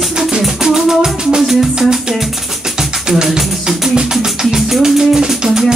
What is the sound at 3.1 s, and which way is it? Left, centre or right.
Speech, centre.